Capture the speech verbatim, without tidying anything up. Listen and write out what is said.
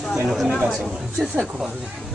ဘယ်နှခုနှစ်ကဆုံးလဲ ရှစ်ဆယ့်ခုနစ်။